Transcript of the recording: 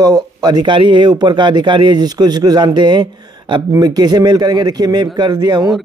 अधिकारी है, ऊपर का अधिकारी है, जिसको जिसको जानते हैं। आप कैसे मेल करेंगे, देखिए मैं कर दिया हूँ।